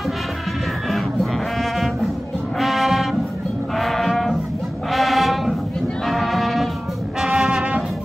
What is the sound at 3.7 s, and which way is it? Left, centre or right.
Music, centre.